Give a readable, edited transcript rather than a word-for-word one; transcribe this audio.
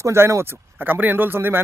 Join అవ్వచ్చు. ఆ company ఎన్ని రోజులు ఉంది.